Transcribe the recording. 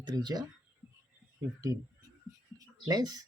3 Jah 15 plus.